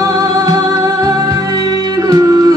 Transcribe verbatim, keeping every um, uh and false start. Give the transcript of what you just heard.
얼굴.